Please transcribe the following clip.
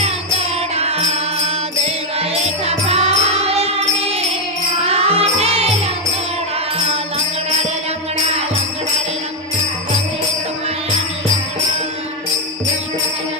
लंगडा, देव एका पायाने आहे लंगडा. लंगडा रे लंगडा, लंगडा रे लंगडा, लंगडीत पायाने लंगडा. लंगडा.